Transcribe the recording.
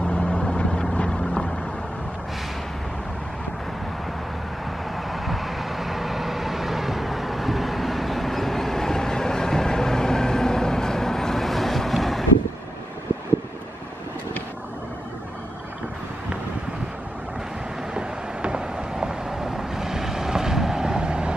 (no speech)